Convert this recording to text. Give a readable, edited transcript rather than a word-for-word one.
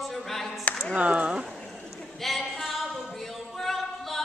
Right. Aw. Then how the real world.